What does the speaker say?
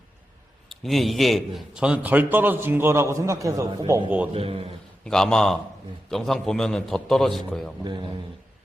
이게 저는 덜 떨어진 거라고 생각해서 뽑아온 거거든요. 그러니까 아마 영상 보면은 더 떨어질 거예요, 아마. 네.